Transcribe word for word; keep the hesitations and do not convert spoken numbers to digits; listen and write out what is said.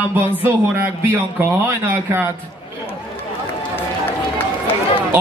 Zohorák Bianca Hajnalkát.